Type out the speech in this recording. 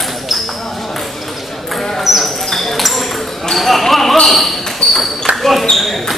Vamos, vamos, vamos, vamos.